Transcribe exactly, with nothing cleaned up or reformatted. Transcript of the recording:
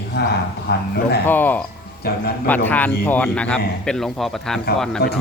ห้าพัน หลวงพ่อ จากนั้น ประธานพรนะครับ เป็นหลวงพ่อประธานพรนะพี่น้อง